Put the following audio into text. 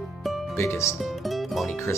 Biggest Monte Cristo.